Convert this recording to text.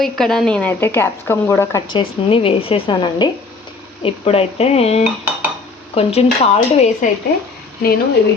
ఇక్కడ నేనైతే క్యాప్సికమ్ కూడా కట్ చేసింది వేసేసానండి. ఇప్పుడైతే కొంచెం సాల్ట్ వేసి అయితే నేను ఇవి.